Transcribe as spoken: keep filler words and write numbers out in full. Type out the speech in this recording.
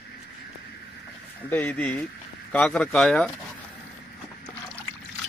అంటే ఇది కాకరకాయ.